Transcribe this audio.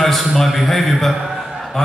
For my behavior, but